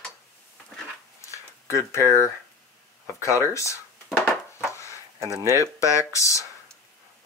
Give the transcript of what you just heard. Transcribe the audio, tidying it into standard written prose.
Good pair of cutters. And the Knipex.